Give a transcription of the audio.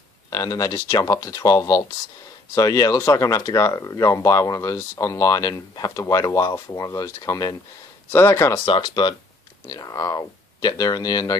And then they just jump up to 12 volts. So yeah, it looks like I'm gonna have to go and buy one of those online and have to wait a while for one of those to come in. So that kind of sucks, but you know, I'll get there in the end, I